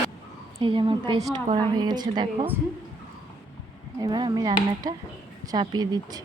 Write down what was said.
এই যে আমার পেস্ট করা হয়ে গেছে, দেখো। এবার আমি রান্নাটা চাপিয়ে দিচ্ছি।